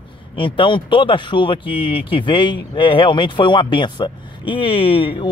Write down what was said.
Então toda a chuva que veio realmente foi uma benção. E